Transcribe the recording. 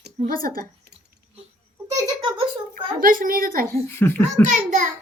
बस आता. त्याच्या का बसू का? बस, मी इथंच आहे. मग.